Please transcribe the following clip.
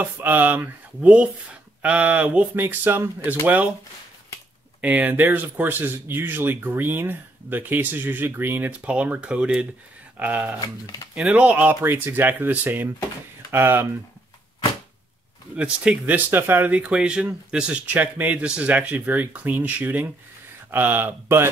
Wolf makes some as well. And theirs, of course, is usually green. The case is usually green. It's polymer coated. And it all operates exactly the same. Let's take this stuff out of the equation. This is Czech made. This is actually very clean shooting. But